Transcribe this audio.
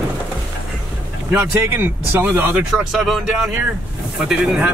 You know, I've taken some of the other trucks I've owned down here, but they didn't have